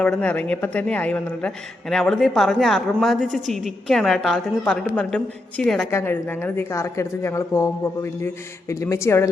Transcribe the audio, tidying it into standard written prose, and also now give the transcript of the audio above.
അവിടെ നിന്ന് ഇറങ്ങിയപ്പോൾ തന്നെ ആയി വന്നിട്ടുണ്ട്. അങ്ങനെ അവളിത് പറഞ്ഞ് അർമാദിച്ച് ചിരിക്കുകയാണ് കേട്ടോ. ആൾക്കങ്ങ് പറഞ്ഞിട്ടും പറഞ്ഞിട്ടും ചിരി അടക്കാൻ കഴിയുന്നില്ല. അങ്ങനെ ഈ കാറൊക്കെ എടുത്ത് ഞങ്ങൾ പോകുമ്പോൾ അപ്പോൾ വല്യമ്മച്ചി അവിടെ.